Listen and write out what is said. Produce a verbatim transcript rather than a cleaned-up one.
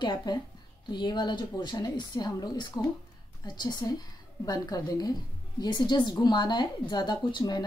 Cap है तो ये वाला जो पोर्शन है इससे हम लोग इसको अच्छे से बंद कर देंगे। ये से जस्ट घुमाना है, ज़्यादा कुछ मेहनत।